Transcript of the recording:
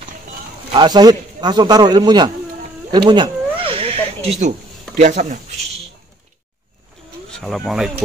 Sahid, langsung taruh ilmunya. Ilmunya. Di situ, di asapnya. Assalamualaikum.